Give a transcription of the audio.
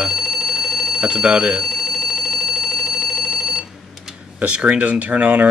that's about it. The screen doesn't turn on or